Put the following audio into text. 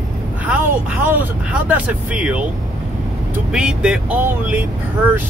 How does it feel to be the only person?